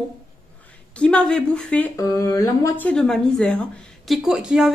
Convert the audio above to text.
Qui m'avait bouffé la moitié de ma misère, qui avait